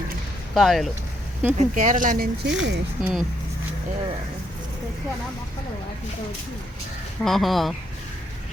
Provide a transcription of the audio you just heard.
కాయలు. కేరళ నుంచి తెచ్చానా మొక్కలు, వాటితో వచ్చి. ఆహా.